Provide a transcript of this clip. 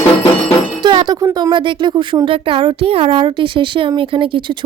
তো এতক্ষণ তোমরা দেখলে খুব সুন্দর একটা আরতি। আর আরতি শেষে আমি এখানে কিছু